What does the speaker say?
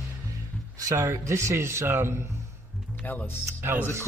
So this is Alice. Alice.